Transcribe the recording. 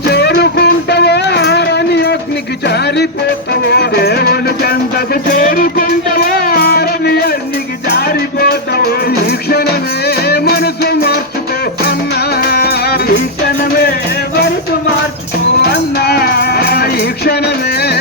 చేరుకుంటావో ఆరని అగ్నికి జారిపోతావో. దేవుని చెంతకు చేరుకుంటావో ఆరని అగ్నికి జారిపోతావో. ఈ క్షణమే మనసు మార్చుకో అన్నా. ఈ క్షణమే మనసు మార్చుకో అన్నా. ఈ క్షణమే.